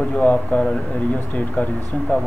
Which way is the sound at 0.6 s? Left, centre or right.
Centre.